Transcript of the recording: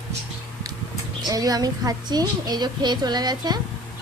এই যে আমি খাচ্ছি, এই যে খেয়ে চলে গেছে।